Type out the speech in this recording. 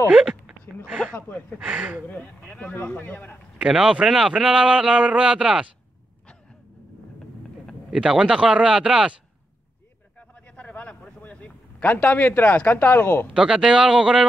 Si es mejor bajar por el césped, tío, yo creo. Cuando bajando. Que no, frena, frena la rueda atrás. Y te aguantas con la rueda atrás. Sí, pero es que las zapatillas te resbalan, por eso voy así. Canta mientras, canta algo. Tócate algo con el